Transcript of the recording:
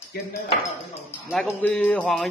Nay công ty Hoàng Anh.